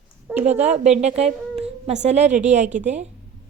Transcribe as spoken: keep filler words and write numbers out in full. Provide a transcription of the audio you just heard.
ಇವಾಗ ಬೆಂಡೆಕಾಯಿ ಮಸಾಲೆ ರೆಡಿಯಾಗಿದೆ.